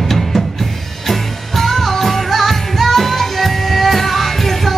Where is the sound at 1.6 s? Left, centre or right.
Centre.